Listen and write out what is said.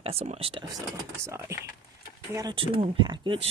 Got some more stuff, so sorry. I got a 2-1 package.